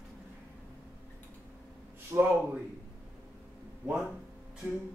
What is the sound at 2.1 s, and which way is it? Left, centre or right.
Speech, right.